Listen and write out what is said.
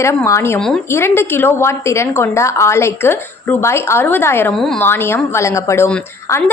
மானியமும், 2 kilowatt திறன் கொண்ட ஆலைக்கு ரூபாய் 60,000மும் மானியம் வழங்கப்படும். அந்த